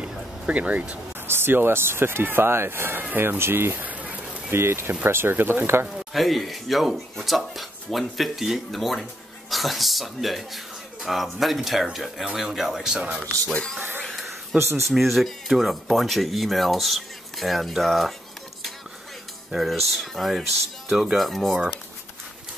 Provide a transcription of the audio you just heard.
Freaking right. CLS 55 AMG V8 compressor, good looking car. Hey, yo, what's up? 1:58 in the morning on Sunday. Not even tired yet. I only got like 7 hours of sleep. Listening to some music, doing a bunch of emails, and there it is. I have still got more.